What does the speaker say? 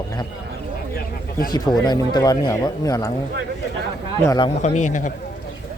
นะครับ มีขี้โผล่หน่อยหนึงแต่ว่าเนื้อหลังไม่ค่อยมีนะครับ